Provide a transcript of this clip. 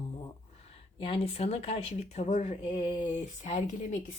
Mu? Yani sana karşı bir tavır sergilemek.